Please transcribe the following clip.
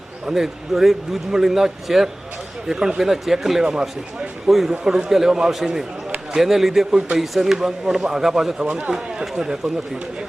અને દરેક દૂધ મંડળીના ચેક એકાઉન્ટ પૈના ચેક લેવામાં આવશે, કોઈ રોકડ રૂપિયા લેવામાં આવશે નહીં, જેને લીધે કોઈ પૈસાની પણ આગા પાછો થવાનો કોઈ પ્રશ્ન રહેતો નથી.